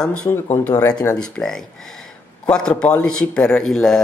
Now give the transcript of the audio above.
Samsung contro Retina Display, 4 pollici per il